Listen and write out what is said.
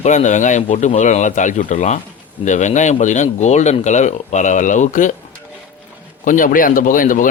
அப்புறம் இந்த வெங்காயம் போட்டு முதல்ல நல்லா தாளித்து விட்டுடலாம். இந்த வெங்காயம் பார்த்திங்கன்னா கோல்டன் கலர் வர அளவுக்கு கொஞ்சம் அப்படியே அந்த பக்கம் இந்த பக்கம்.